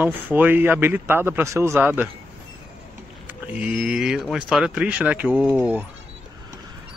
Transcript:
Não foi habilitada para ser usada. E uma história triste, né? Que o